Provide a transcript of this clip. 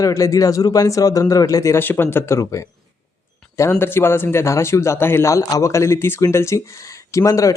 भेटले 1500 रुपये आणि सर्वात दर भेटले 1375 रुपये. त्यानंतरची बाजार समिती आहे धाराशिव, जात आहे लाल, आवक आलेली 30 क्विंटलची, किमान दर.